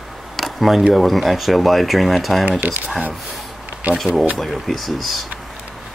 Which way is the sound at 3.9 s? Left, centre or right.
Right.